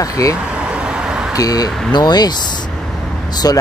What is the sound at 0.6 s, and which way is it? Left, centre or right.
Vehicle, centre.